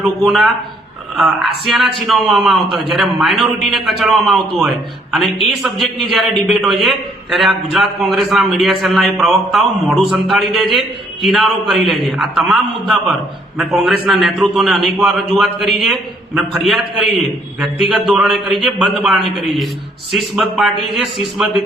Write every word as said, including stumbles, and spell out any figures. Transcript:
લોકોના અ, આશિયાના છીનવવામાં આવતા હોય, જ્યારે માઇનોરિટીને કચડવામાં આવતું હોય અને એ સબ્જેક્ટની જ્યારે ડિબેટ હોય છે, ત્યારે આ ગુજરાત કોંગ્રેસના મીડિયા સેલના એ પ્રવક્તાઓ મોઢું સંતાડી દે છે, કિનારો કરી લે છે. આ તમામ મુદ્દા પર મેં કોંગ્રેસના નેતૃત્વને અનેકવાર રજૂઆત કરી છે, મેં ફરિયાદ કરી છે, વ્યક્તિગત ધોરણે કરી છે, બંધ બારણે કરી છે. શિસ્તબદ્ધ પાર્ટી છે, શિસ્તબદ્ધ.